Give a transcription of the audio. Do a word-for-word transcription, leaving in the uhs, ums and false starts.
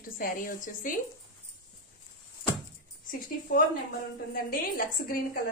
Sari వచ్చేసి sixty four number ఉంటుందండి, Lux green colour.